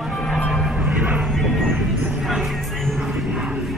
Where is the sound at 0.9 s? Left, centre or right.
Right.